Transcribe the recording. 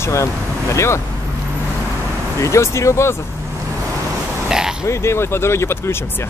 Налево. И идем в стереобазу. Мы где-нибудь по дороге подключимся.